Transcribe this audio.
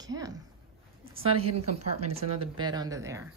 Can. It's not a hidden compartment, it's another bed under there.